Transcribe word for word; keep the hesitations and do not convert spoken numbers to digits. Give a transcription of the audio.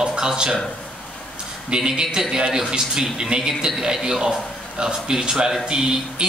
Of culture. They negated the idea of history. They negated the idea of, of spirituality.